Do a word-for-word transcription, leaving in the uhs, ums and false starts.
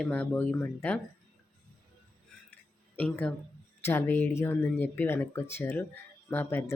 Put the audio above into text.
మా భోగి మంట. ఇంకా చాలా వేడిగా ఉందని చెప్పి వెనక్కి వచ్చారు మా పెద్ద.